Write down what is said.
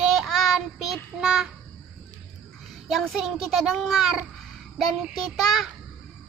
Fitnah yang sering kita dengar dan kita.